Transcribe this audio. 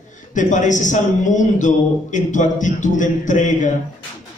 Te pareces al mundo en tu actitud de entrega.